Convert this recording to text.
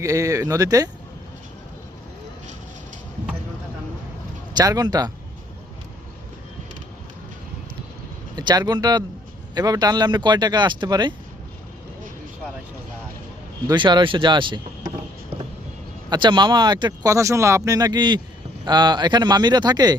এই নদীতে? 4 ঘন্টা। 4 ঘন্টা এভাবে টানলে আপনি কয় টাকা আসতে পারে? 200-250 যা আসে। আচ্ছা মামা, একটা কথা শুনলাম, আপনি নাকি এখানে মামিরা থাকে?